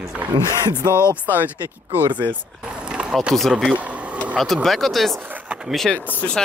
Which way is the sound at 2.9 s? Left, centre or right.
Centre.